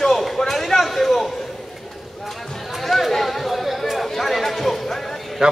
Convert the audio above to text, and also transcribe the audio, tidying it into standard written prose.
Por adelante vos. Dale, dale, Nacho. Dale, Nacho.